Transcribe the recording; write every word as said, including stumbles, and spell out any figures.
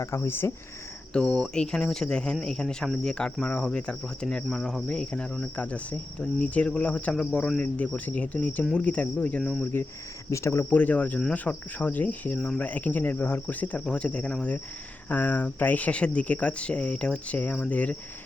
রাখা হয়েছে। তো এইখানে হচ্ছে দেখেন, এখানে সামনে দিয়ে কাঠ মারা হবে, তারপর হচ্ছে নেট মারা হবে, এখানে আরও অনেক কাজ আছে। তো নিচেরগুলো হচ্ছে আমরা বড় নেট দিয়ে করছি, যেহেতু নিচে মুরগি থাকবে ওই জন্য মুরগির বিষটাগুলো পড়ে যাওয়ার জন্য সহজেই, সেজন্য আমরা এক ইঞ্চি নেট ব্যবহার করছি। তারপর হচ্ছে দেখেন আমাদের প্রায় শেষের দিকে কাজ, এটা হচ্ছে আমাদের।